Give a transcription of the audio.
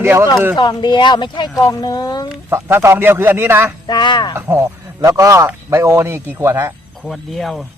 เดียวก็คือ ซองเดียวไม่ใช่กองนึง ถ้าซองเดียวคืออันนี้นะ จ้า อ๋อแล้วก็ไบโอนี่กี่ขวดฮะ ขวดเดียว